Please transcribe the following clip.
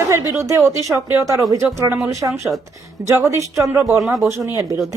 বিরুদ্ধে অতি সক্রিয়তার অভিযোগ তৃণমূল সাংসদ জগদীশ চন্দ্র বর্মা বসুনিয়ার বিরুদ্ধে।